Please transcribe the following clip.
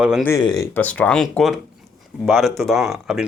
அவர் வந்து இப்போ strong core Bharat தான் அப்படின்னு.